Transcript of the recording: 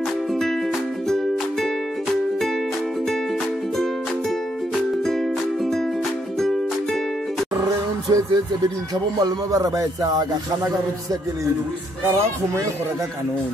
Re ntshwetse tsebe dintlha bo malome ba re ba e tsaya ka gana ka rothisa keledi ka raya kgomo e go reka kanone.